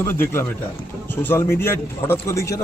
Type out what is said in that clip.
দেখলাম এটা সোশ্যাল মিডিয়ায় হঠাৎ করে দেখছি।